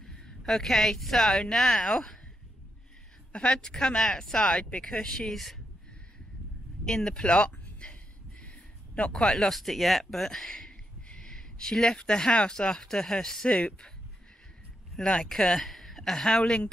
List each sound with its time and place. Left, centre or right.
0.0 s a woman's voice: centre
3.3 s speech: left
6.8 s a sound: centre
8.5 s a sound: left
9.1 s speech: centre
9.6 s speech: centre
11.1 s a sound: centre
12.0 s speech: left
15.0 s a woman's voice: centre